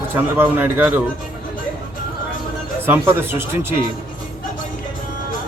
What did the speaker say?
చంద్రబాబు నాయుడు గారు సంపద సృష్టించి.